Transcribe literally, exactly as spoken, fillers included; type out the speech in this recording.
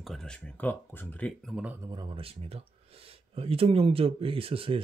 안녕하십니까. 고생들이 너무나 너무나 많으십니다. 이종 용접에 있어서의.